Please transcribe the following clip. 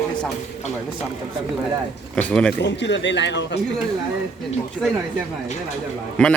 ไม่ซ้ำอร่อยไม่ซ้ำจำชื่อไม่ได้ เอาสูงเลยติ ผมชื่อได้ไลน์เอาครับ ใส่หน่อยแซ่บหน่อยใส่หลายแซ่บหลาย มัน